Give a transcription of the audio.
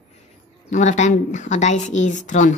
Number of time a dice is thrown.